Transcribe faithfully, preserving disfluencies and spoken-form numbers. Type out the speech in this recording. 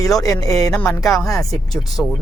รถ เอ็น เอ น้ำมัน เก้าห้าสิบจุดศูนย์